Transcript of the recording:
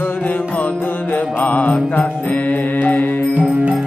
মধুর বাতাসে।